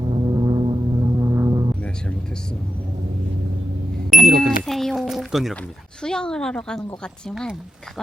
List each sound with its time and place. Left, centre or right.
0.0 s music: right
0.9 s music: right
4.1 s music: centre
6.0 s speech: centre